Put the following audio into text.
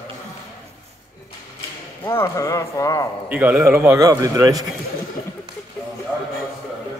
Igalühel oma ka, blind raisk.